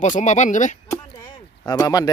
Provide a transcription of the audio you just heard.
ผสมบราห์มันใช่ไหม บราห์มันแดง บราห์มันแด